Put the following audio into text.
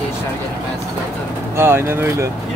Gençler gelin, ben size atarım. Aynen öyle.